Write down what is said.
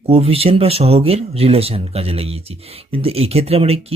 Coefficient বা সহগের relation কাজে লাগিয়েছি। কিন্তু এক্ষেত্রে আমরা কি